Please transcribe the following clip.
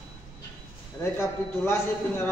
Rekapitulasi.